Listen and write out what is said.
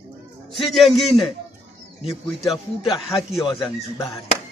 Si jengine, ni kuitafuta haki ya Wazanzibari.